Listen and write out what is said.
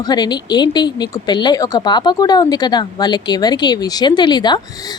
మనోహరిని, ఏంటి నీకు పెళ్ళై ఒక పాప కూడా ఉంది కదా, వాళ్ళకి ఎవరికి ఏ విషయం తెలీదా?